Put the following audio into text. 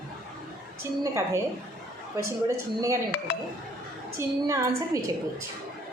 చిన్న కథే, క్వశ్చన్ కూడా చిన్నగానే ఉంటుంది, చిన్న ఆన్సర్ మీరు చెప్పవచ్చు.